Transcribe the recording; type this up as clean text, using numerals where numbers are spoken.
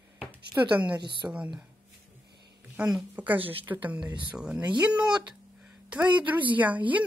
Что там нарисовано? А ну, покажи, что там нарисовано. Енот. Твои друзья.